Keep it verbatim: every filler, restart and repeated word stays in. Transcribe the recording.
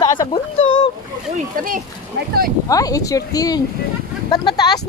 Taas sa bundok. Uy, tabi. My turn. Ay, it's your turn. Ba't mataas?